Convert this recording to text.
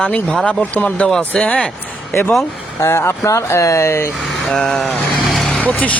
Running ভাড়া বর্তমান দেওয়া আছে, হ্যাঁ, এবং আপনার 25।